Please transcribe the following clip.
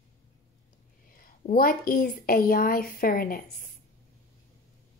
What is AI fairness?